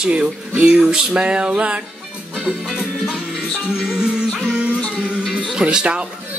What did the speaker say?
You smell like. Can you stop?